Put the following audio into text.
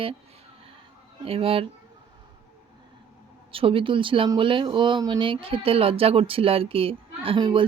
এবার ছবি তুলছিলাম বলে ও মানে খেতে লজ্জা করছিল আর কি। আমি।